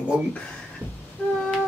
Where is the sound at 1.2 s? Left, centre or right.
Left.